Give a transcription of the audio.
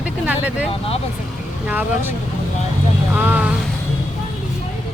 எதுக்கு நல்லது? ஞாபக சக்தி. ஞாபகம். ஆ.